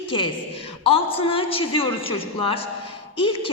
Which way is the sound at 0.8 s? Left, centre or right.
Centre.